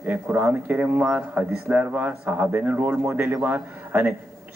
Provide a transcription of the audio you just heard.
Kur'an-ı Kerim var, hadisler var, sahabenin rol modeli var. Hani.